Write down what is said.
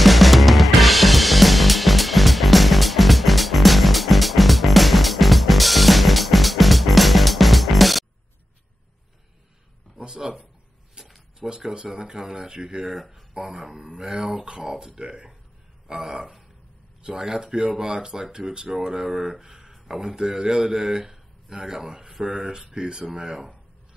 What's up? It's West Coast 7 coming at you here on a mail call today. So I got the P.O. Box like 2 weeks ago or whatever. I went there the other day and I got my first piece of mail.